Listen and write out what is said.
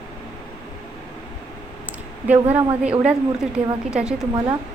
देवघरामध्ये एवढ्याच मूर्ती ठेवा की ज्याची तुम्हाला.